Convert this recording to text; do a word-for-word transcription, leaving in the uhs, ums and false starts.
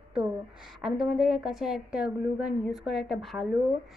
তো আমি তোমাদের কাছে একটা গ্লু গান ইউজ করার একটা ভালো।